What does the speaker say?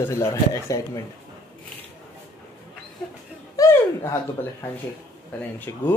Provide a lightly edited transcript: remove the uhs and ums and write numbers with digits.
ला रहा है एक्साइटमेंट। हाथ दो पहले, हैंडशेक पहले, हैंडशेक।